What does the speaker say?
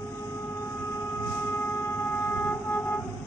(no speech)